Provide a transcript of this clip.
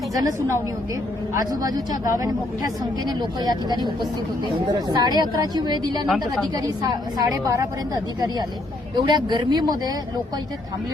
जनसुनावणी होते. आजूबाजूच्या गावाने मोठ्या संख्येने लोक या ठिकाणी उपस्थित होते. 11:30ची वेळ दिल्यानंतर अधिकारी 12:30पर्यंत अधिकारी आले. एवढ्या गरमीमध्ये लोक इथे थांबले.